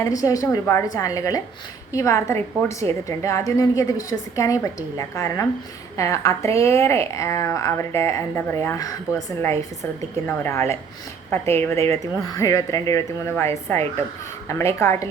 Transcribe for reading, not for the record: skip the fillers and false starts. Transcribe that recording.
അതിനുശേഷം ഒരുപാട് ചാനലുകൾ ഈ വാർത്ത റിപ്പോർട്ട് ചെയ്തിട്ടുണ്ട്. ആദ്യമൊന്നും എനിക്കത് വിശ്വസിക്കാനേ പറ്റിയില്ല. കാരണം അത്രയേറെ അവരുടെ എന്താ പറയുക, പേഴ്സണൽ ലൈഫ് ശ്രദ്ധിക്കുന്ന ഒരാൾ, 10, 70, 73, 72, 73 വയസ്സായിട്ടും നമ്മളെക്കാട്ടിലും.